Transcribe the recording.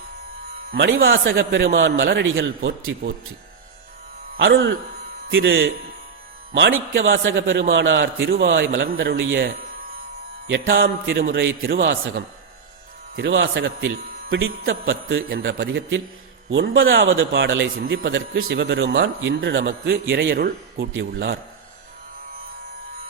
மணிவாசக பெருமான் மலரடிகள் போற்றி போற்றி. அருள் திரு மாணிக்கவாசக பெருமானார் திருவாய் மலர்ந்தருளிய எட்டாம் திருமுறை திருவாசகம். திருவாசகத்தில் பிடித்த பத்து என்ற பதிகத்தில் 9வது பாடலை சிந்திப்பதற்கு சிவபெருமான் இன்று நமக்கு இறையருள் கூட்டியுள்ளார்.